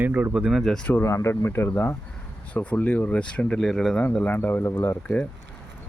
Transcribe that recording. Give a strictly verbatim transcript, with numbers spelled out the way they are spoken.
Main road பார்த்திங்கன்னா just ஒரு hundred metre தான். ஸோ ஃபுல்லி ஒரு ரெசிடென்டல் ஏரியாவில் தான் இந்த லேண்ட் அவைலபிளாக இருக்குது.